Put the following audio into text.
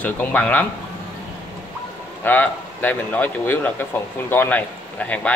Sự công bằng lắm. Đó, đây mình nói chủ yếu là cái phần full con này là hàng.